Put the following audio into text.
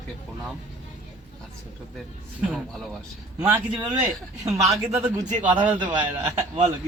প্রণাম আর ছোটদের স্নেহ ভালোবাসা। মা কিছু বলবে? মা কিন্তু তো গুছিয়ে কথা বলতে পারে না, বলো।